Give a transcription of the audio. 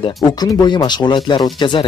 U kun bo'yi mashg'ulotlar o'tkazar.